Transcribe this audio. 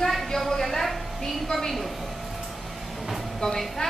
Yo voy a dar 5 minutos. Comenzamos.